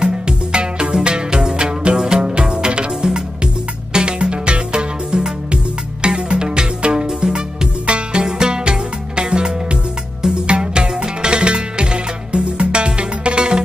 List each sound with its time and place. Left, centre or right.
0.0 s music: right